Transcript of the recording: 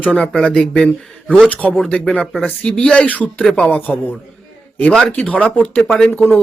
আপনারা দেখবেন, রোজ খবর দেখবেন আপনারা, সিবিআই সূত্রে পাওয়া খবর। এবার কি ধরা পড়তে পারেন কোনো?